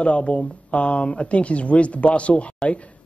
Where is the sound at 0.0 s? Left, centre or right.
Left.